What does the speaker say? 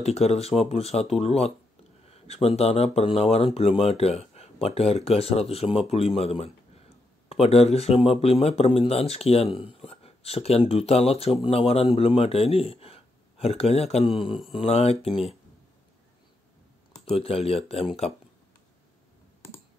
351 lot. Sementara penawaran belum ada pada harga 155, teman. Pada harga 155 permintaan sekian sekian juta lot, penawaran belum ada. Ini harganya akan naik ini. Kita lihat MCAP.